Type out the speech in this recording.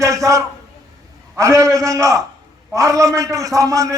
చేశారు. అదేవిధంగా పార్లమెంటుకు సంబంధించి.